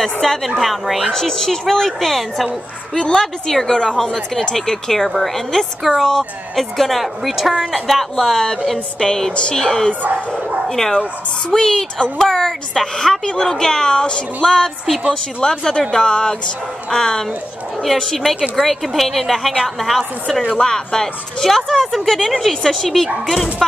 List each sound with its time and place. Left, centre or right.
0.0 s a woman's voice: centre
1.1 s a woman's voice: centre
2.9 s a woman's voice: centre
9.0 s a woman's voice: centre
9.3 s speech: left
9.6 s a woman's voice: centre
14.4 s a woman's voice: centre
20.5 s a woman's voice: centre